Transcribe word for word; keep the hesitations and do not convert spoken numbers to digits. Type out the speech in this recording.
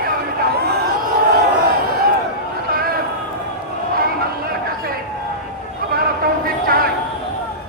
আল্লাহর কাছে আবার তৌফিক চাই।